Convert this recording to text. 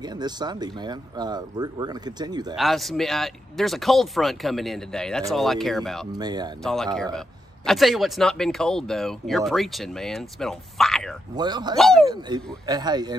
Again this Sunday, man. We're going to continue that. There's a cold front coming in today. That's all I care about. Man. That's all I care about. I tell you what's not been cold, though. You're preaching, man. It's been on fire. Well, hey, man. Hey, and